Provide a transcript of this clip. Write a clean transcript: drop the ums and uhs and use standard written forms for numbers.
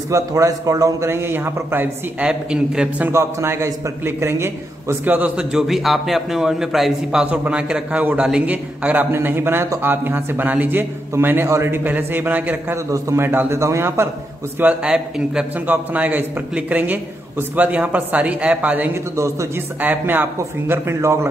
उसके बाद थोड़ा स्क्रॉल डाउन करेंगे, यहाँ पर privacy app encryption का ऑप्शन आएगा, इस पर क्लिक करेंगे। उसके बाद दोस्तों जो भी आपने अपने मोबाइल में प्राइवेसी पासवर्ड बना के रखा है वो डालेंगे। अगर आपने नहीं बनाया तो आप यहाँ से बना लीजिए। तो मैंने ऑलरेडी पहले से ही बना के रखा है तो दोस्तों मैं डाल देता हूँ यहाँ पर। उसके बाद ऐप इंक्रिप्शन का ऑप्शन आएगा, इस पर क्लिक करेंगे। उसके बाद यहाँ पर सारी ऐप आ जाएंगी। तो दोस्तों जिस ऐप में आपको फिंगरप्रिंट लॉक